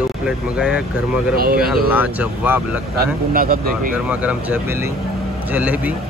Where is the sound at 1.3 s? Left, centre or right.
Right.